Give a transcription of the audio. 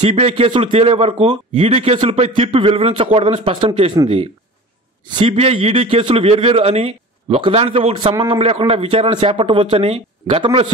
CBI కేసులు తేలే వరకు ఈడీ కేసులపై తీర్పు వెలువరించకూడదని స్పష్టం చేసింది. సిబిఐ, ఈడీ కేసులు వేర్వేరు అని, ఒకదానితో ఒకటి సంబంధం లేకుండా విచారణ చేపట్టవచ్చని గతంలో.